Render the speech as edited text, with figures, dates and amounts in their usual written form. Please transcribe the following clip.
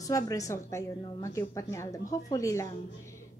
Swab result tayo no makiupat nga aldaw. Hopefully lang.